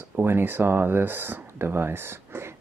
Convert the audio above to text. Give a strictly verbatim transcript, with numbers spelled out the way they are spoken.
When he saw this device.